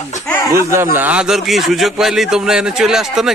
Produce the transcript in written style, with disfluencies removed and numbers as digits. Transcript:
বুঝলাম না, আদর কি সুযোগ পাইলেই তোমরা এনে চলে আসতো না?